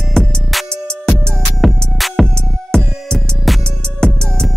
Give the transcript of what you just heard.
(no speech)